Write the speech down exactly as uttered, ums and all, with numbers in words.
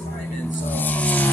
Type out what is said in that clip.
Time in, so.